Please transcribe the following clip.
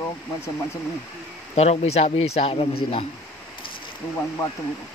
มันสมันสมือ Torok bisa-bisa rom sina. ระวังบาด